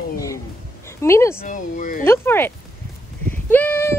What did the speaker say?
Minus, No way. Look for it. Yay!